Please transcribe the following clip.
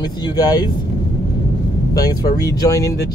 With you guys. Thanks for rejoining the